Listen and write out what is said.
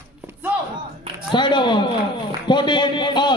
Side over 14 all.